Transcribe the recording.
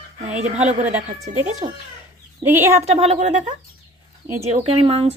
হ্যাঁ, এই যে ভালো করে দেখাচ্ছে, দেখেছো? দেখি এই হাতটা ভালো করে দেখা। এই যে ওকে আমি মাংস।